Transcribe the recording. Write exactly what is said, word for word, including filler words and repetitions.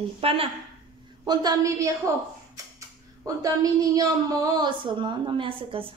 Pana, junto a mi viejo, junto a mi niño hermoso, no, no me hace caso.